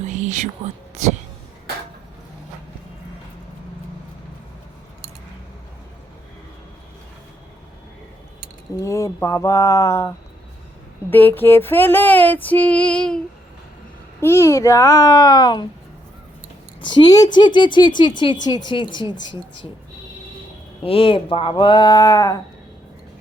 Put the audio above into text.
হিসু করছে। এ বাবা, দেখে ফেলেছি। ই রাম, ছি ছি ছি ছি ছি ছি ছি ছি ছি ছি ছি। এ বাবা।